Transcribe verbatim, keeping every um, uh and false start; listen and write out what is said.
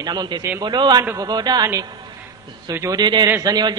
Namumti siin buluu waan dhufu boodaani sujuudii dheeressanii ol.